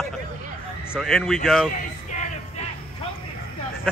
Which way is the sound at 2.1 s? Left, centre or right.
Centre.